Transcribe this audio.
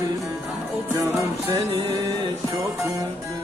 Canım seni çok.